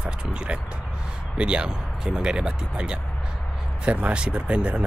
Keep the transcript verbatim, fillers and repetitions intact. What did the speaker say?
Farci un giretto. Vediamo che magari a Battipaglia fermarsi per prendere una